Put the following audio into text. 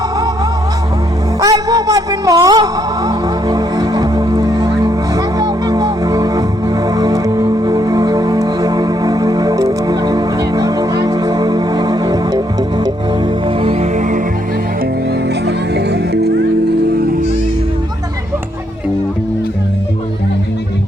ไอ้พวกมันเป็นหมอ